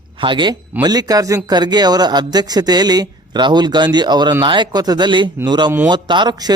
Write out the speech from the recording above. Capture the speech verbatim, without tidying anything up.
ಹಾಗೆ ಮಲ್ಲಿಕಾರ್ಜುನ್ ಖರ್ಗೆ ಅವರ ಅಧ್ಯಕ್ಷತೆಯಲ್ಲಿ ರಾಹುಲ್ ಗಾಂಧಿ ಅವರ ನಾಯಕತ್ವದಲ್ಲಿ ನೂರ ಮೂವತ್ತಾರು ಕ್ಷೇತ್ರ.